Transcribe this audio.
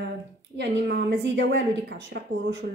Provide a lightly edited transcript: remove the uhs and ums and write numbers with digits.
يعني ما مزيده والو ديك 10 قروش.